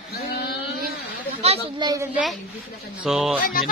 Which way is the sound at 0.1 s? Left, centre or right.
Left.